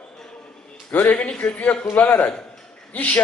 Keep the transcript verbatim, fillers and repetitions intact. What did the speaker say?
Görevini kötüye kullanarak iş